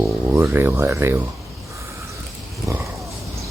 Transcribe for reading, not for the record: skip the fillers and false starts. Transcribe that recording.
เร็วฮะเร็ว